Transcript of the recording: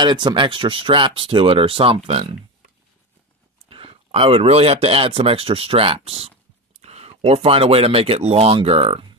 Added some extra straps to it or something. I would really have to add some extra straps. Or find a way to make it longer.